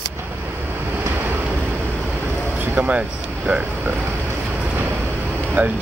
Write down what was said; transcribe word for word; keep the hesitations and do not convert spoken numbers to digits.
Fica mais perto. A gente.